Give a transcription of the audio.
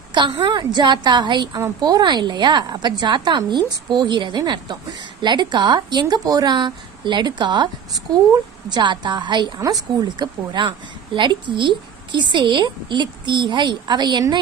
கஹா ஜாத்தா high, அவன் போறான் இல்லையா? அப்ப ஜாத்தா மீன்ஸ் போகிறதுன்னு அர்த்தம். லடுக்கா எங்க போறான்? லடுக்கா ஸ்கூல் ஜாத்தா ஹை, அவன் ஸ்கூலுக்கு போறான். லடுக்கி கிசே லிக்தி ஹை, அவ என்ன